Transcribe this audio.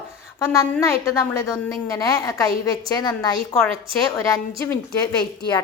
അപ്പം നന്നായിട്ട് നമ്മളിതൊന്നിങ്ങനെ കൈവച്ച് നന്നായി കുഴച്ച് ഒരു 5 മിനിറ്റ് വെയിറ്റ് ചെയ്യുക.